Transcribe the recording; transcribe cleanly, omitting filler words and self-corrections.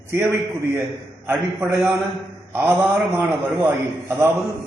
தேவைக்குரிய அடிப்படையான ஆதாரமான வருவாயை, அதாவது